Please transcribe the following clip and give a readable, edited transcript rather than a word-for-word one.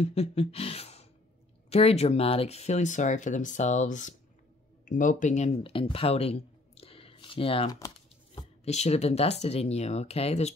Very dramatic, feeling sorry for themselves, moping and pouting. Yeah. They should have invested in you, okay? There's